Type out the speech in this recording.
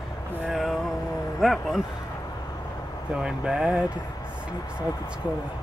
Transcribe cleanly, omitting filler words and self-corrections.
Now that one going bad. It looks like it's got a